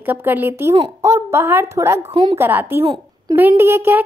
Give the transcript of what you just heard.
Makeup कर लेती हूँ और बाहर थोड़ा घूम कर आती हूँ। भिंडी ये कह